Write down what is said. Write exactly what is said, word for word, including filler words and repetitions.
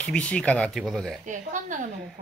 厳しいかなということで。で、カンナの。